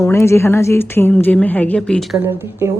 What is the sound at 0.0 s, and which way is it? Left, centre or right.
A woman's voice, centre.